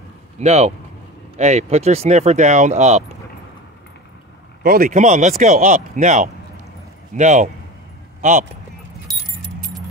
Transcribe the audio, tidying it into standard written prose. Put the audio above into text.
No. Hey, put your sniffer down, up. Bodhi, come on, let's go. Up, now. No. Up.